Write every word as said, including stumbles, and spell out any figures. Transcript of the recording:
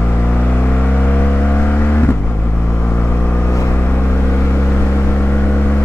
(no speech)